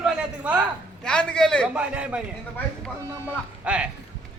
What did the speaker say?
நேத்துக்குமா? ஏன்னு கேளு. ரொம்ப அநியாயம் பண்ணி. இந்த வயசு பசங்க நம்பலாம். ஏய்.